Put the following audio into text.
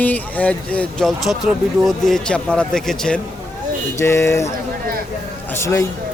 Jalchhatra video দিয়েছি, আপনারা দেখেছেন যে আসলে।